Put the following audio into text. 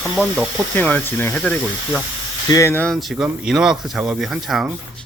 한 번 더 코팅을 진행해 드리고 있고요. 뒤에는 지금 이너왁스 작업이 한창